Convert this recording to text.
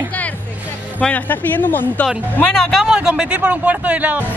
Bueno, estás pidiendo un montón. Bueno, acabamos de competir por un cuarto de helado.